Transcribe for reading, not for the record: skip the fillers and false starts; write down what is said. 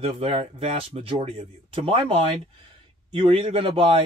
The vast majority of you. To my mind, you are either going to buy